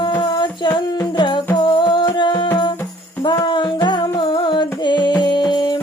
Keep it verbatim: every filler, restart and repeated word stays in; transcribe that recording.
चंद्रकोर भांगामध्ये.